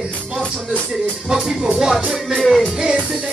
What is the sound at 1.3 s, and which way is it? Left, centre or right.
Speech, centre.